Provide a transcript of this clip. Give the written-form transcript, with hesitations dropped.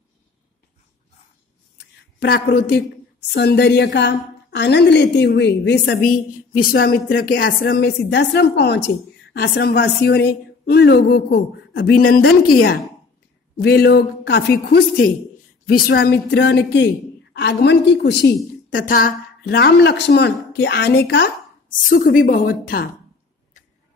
प्राकृतिक सौंदर्य का आनंद लेते हुए वे सभी विश्वामित्र के आश्रम में सिद्धाश्रम पहुंचे। आश्रमवासियों ने उन लोगों को अभिनंदन किया। वे लोग काफी खुश थे। विश्वामित्र के आगमन की खुशी तथा राम लक्ष्मण के आने का सुख भी बहुत था।